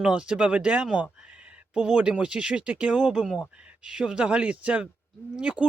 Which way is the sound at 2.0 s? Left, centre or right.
Right.